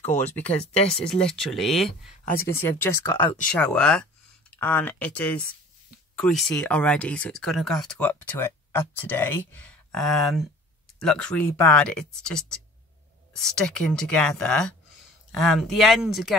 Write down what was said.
Goes, because this is literally, as you can see, I've just got out the shower and it is greasy already, so it's going to have to go up today. Looks really bad. It's just sticking together. The ends again.